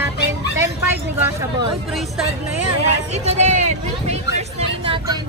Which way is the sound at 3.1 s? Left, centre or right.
Right.